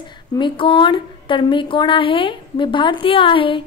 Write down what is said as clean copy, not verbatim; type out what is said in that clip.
मी कोण? तर मी कोण आहे? मी भारतीय आहे.